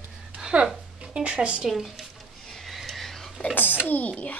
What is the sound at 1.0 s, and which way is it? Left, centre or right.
Speech, centre.